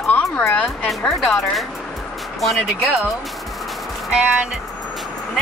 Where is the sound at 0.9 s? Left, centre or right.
Centre.